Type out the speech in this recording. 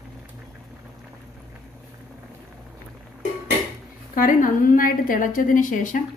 കറി നന്നായിട്ട് തിളച്ചതിന് ശേഷം